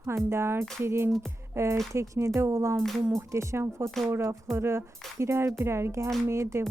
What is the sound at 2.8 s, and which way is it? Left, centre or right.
Speech, centre.